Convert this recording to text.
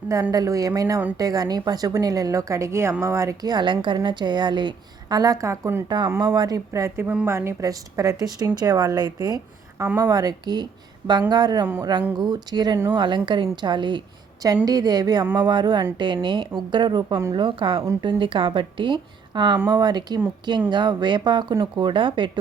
దండలు ఏమైనా ఉంటే కానీ పసుపు నీళ్ళల్లో కడిగి అమ్మవారికి అలంకరణ చేయాలి. అలా కాకుండా అమ్మవారి ప్రతిబింబాన్ని ప్రతిష్ఠించే వాళ్ళైతే అమ్మవారికి బంగారు రంగు చీరను అలంకరించాలి. చండీదేవి అమ్మవారు అంటేనే ఉగ్ర రూపంలో ఉంటుంది కాబట్టి ఆ అమ్మవారికి ముఖ్యంగా వేపాకును కూడా పెట్టు.